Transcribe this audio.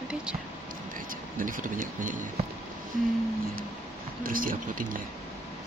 Nanti aja. Nanti aja. Nanti foto banyak-banyaknya. Ya. Terus diuploadin ya.